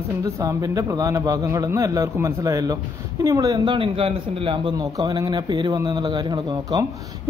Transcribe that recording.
ലാമ്പിന്റെ പ്രധാന ഭാഗങ്ങളെന്ന് എല്ലാവർക്കും മനസ്സിലായല്ലോ. ഇനി നമ്മൾ എന്താണ് ഇൻകാൻഡസെന്റ് ലാമ്പ് എന്ന് നോക്കാം, അതിനെങ്ങനെ ആ പേര് വന്നതെന്നുള്ള കാര്യങ്ങളൊക്കെ നോക്കാം.